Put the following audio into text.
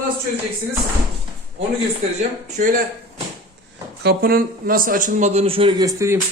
Nasıl çözeceksiniz? Onu göstereceğim. Şöyle kapının nasıl açılmadığını şöyle göstereyim.